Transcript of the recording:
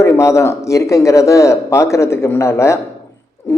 மாதம் இருக்குங்கிறத பார்க்குறதுக்கு முன்னால்.